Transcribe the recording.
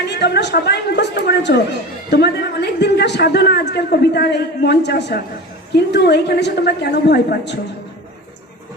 জানি তোমরা সবাই মুখস্থ করেছো, তোমাদের অনেক দিনকার সাধনা আজকের কবিতার এই মঞ্চে আসা, কিন্তু এইখানে এসে তোমরা কেন ভয় পাচ্ছ?